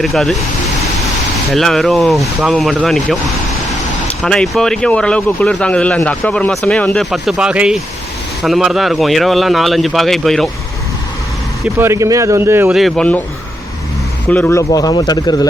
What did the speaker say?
இருக்காது, எல்லாம் வெறும் காம்பு மட்டும்தான் நிற்கும். ஆனால் இப்போ வரைக்கும் ஓரளவுக்கு குளிர் தாங்குதில்ல. இந்த அக்டோபர் மாதமே வந்து 10 பாகை அந்த மாதிரி தான் இருக்கும். இரவெல்லாம் 4-5 பாகை போயிடும். இப்போ வரைக்குமே அது வந்து உதவி பண்ணும், குளிர் உள்ளே போகாமல் தடுக்கிறதுல.